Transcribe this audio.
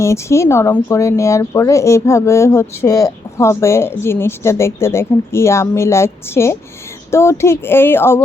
নিয়েছি। নরম করে নেওয়ার পরে এইভাবে হচ্ছে হবে জিনিসটা দেখতে, দেখেন কি আমি লাগছে। তো ঠিক এই।